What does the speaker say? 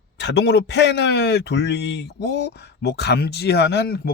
자동으로 팬을 돌리고 뭐 감지하는 뭐.